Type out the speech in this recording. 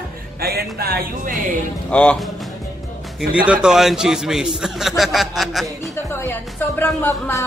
Ayan tayo eh. Oh. Hindi totoo ang chismis. Hindi totoo yan. Sobrang.